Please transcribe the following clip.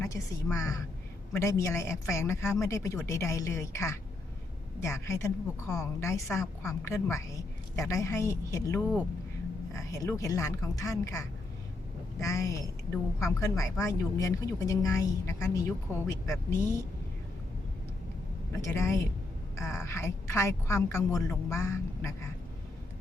ราชสีมา ไม่ได้มีอะไรแอบแฝงนะคะ ไม่ได้ประโยชน์ใด ๆ เลยค่ะ อยากให้ท่านผู้ปกครองได้ทราบความเคลื่อนไหว อยากได้ให้เห็นลูก เห็นลูกเห็นหลานของท่านค่ะ ได้ดูความเคลื่อนไหวว่าอยู่โรงเรียนเขาอยู่กันยังไงนะคะ ในยุคโควิดแบบนี้ เราจะได้ หายคลายความกังวลลงบ้างนะคะ